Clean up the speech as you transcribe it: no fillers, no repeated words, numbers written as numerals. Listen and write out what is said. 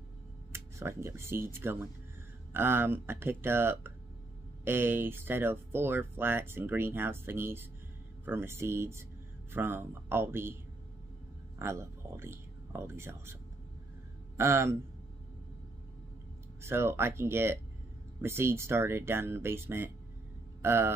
So I can get my seeds going. I picked up a set of 4 flats and greenhouse thingies for my seeds from Aldi. I love Aldi. Aldi's awesome. So I can get my seeds started down in the basement.